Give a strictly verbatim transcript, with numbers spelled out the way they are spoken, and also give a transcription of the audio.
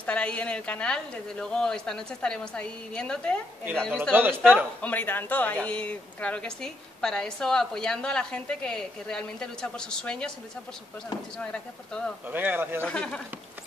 Estar ahí en el canal. Desde luego esta noche estaremos ahí viéndote. Y dándolo todo, espero. Hombre, y tanto, ahí, claro que sí. Para eso, apoyando a la gente que, que realmente lucha por sus sueños y lucha por sus cosas. Muchísimas gracias por todo. Pues venga, gracias a ti.